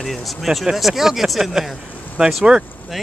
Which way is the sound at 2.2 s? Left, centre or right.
Centre.